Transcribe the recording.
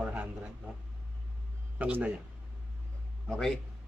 400, no? Ang ganda niya. Okay?